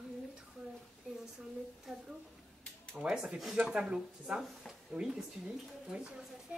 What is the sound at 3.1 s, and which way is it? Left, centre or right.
Speech, centre.